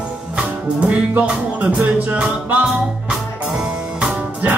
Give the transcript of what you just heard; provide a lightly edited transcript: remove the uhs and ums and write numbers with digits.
We gonna pitch a ball.